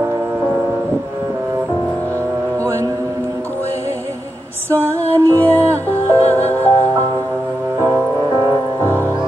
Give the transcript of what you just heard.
阮过山岭。